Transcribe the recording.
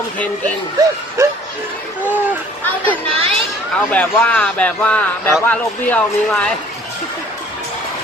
มเค็มกิน เอาแบบไหน เอาแบบว่าโลกเบี้ยวมีไหม